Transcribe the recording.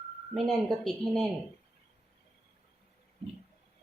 ไม่แน่นก็ติดให้แน่น